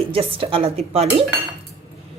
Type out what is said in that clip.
Just అలా తిప్పాలి.